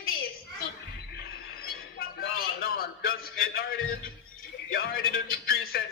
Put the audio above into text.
This. No, just it already. You already do 3 cents.